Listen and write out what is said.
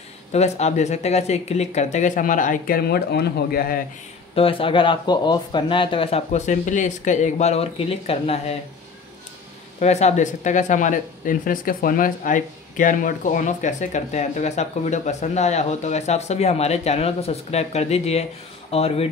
तो गाइस आप देख सकते हैं गाइस ये क्लिक करते गाइस हमारा आई care mode on हो गया है। तो गाइस अगर आपको ऑफ करना है तो गाइस आपको सिंपली इसका एक बार और क्लिक करना है। तो गाइस आप देख सकते हैं गाइस हमारे इन्फिनिक्स के फ़ोन में आई केयर मोड को ऑन ऑफ कैसे करते हैं। तो गाइस आपको वीडियो पसंद आया हो तो गाइस आप सभी हमारे चैनल को सब्सक्राइब कर दीजिए और वीडियो।